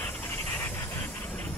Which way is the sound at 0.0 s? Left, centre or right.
Left.